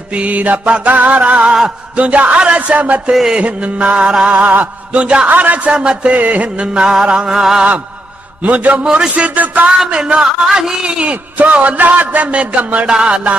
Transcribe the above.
پير پڳارا، تنهنجا عرش مٿي هن نعرا، تنهنجا عرش مٿي هن نعرا۔ منهنجو مرشد ڪامل آهين، ٿو لحد ۾ غمڙا۔